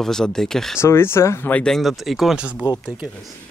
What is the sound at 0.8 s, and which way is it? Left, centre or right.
Speech, left.